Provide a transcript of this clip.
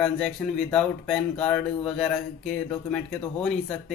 Transaction without pan card वगैरह के document के तो हो नहीं सकते।